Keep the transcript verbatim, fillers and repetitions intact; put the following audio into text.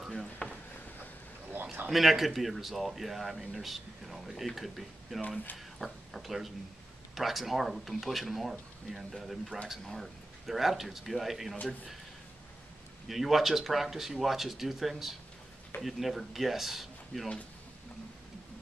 Yeah. A long time. I mean, that could be a result. Yeah, I mean, there's, you know, it, it could be, you know, and our, our players have been practicing hard. We've been pushing them hard, and uh, they've been practicing hard. Their attitude's good. I, you know, they're, you know, you watch us practice, you watch us do things, you'd never guess, you know,